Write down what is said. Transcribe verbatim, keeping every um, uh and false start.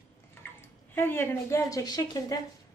Her yerine gelecek şekilde.